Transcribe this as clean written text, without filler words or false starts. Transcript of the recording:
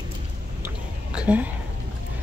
Okay.